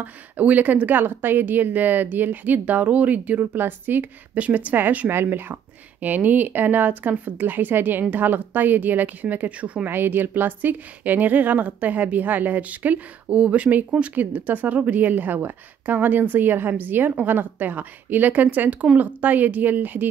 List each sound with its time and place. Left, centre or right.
0.0 s speech: right
3.5 s speech: right
4.4 s speech: right
5.9 s speech: right
9.8 s speech: right
14.1 s speech: right